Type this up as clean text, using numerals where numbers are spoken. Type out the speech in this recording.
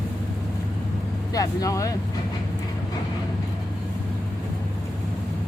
แซ่บพี่น้องเอ้ย